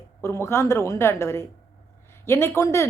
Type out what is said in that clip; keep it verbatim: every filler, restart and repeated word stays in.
ஒரு முகாந்திரம் உண்டு ஆண்டவரே. என்னை கொண்டு.